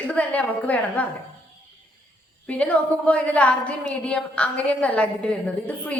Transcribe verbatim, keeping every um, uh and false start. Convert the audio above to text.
ഇത് തന്നെ അവൾക്ക് വേണമെന്ന് പറഞ്ഞു. പിന്നെ നോക്കുമ്പോൾ ഇത് ലാർജ്, മീഡിയം അങ്ങനെയൊന്നല്ല ഇതിന് വരുന്നത്. ഇത് ഫ്രീ.